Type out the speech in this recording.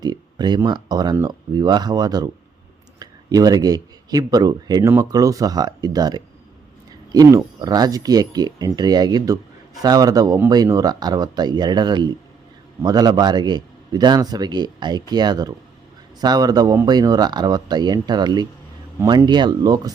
ಪ್ರೇಮ ಅವರನ್ನು ವಿವಾಹವಾದರು. ಇವರಿಗೆ ಇಬ್ಬರು ಹೆಣ್ಣು ಮಕ್ಕಳೂ ಸಹ ಇದ್ದಾರೆ. ಇನ್ನು ರಾಜಕೀಯಕ್ಕೆ ಎಂಟ್ರಿಯಾಗಿದ್ದು 1962ರಲ್ಲಿ ಮೊದಲ ಬಾರಿಗೆ ವಿಧಾನಸಭೆಗೆ ಆಯ್ಕೆಯಾದರು. 1968ರಲ್ಲಿ ಮಂಡ್ಯ ಲೋಕಸಭೆ.